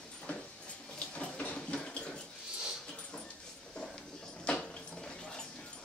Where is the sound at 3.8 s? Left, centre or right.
Centre.